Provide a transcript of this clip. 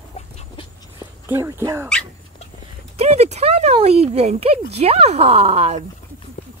There we go. Through the tunnel even. Good job.